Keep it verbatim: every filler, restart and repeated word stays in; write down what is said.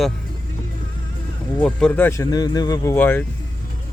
Вот, передачі не, не вибивають.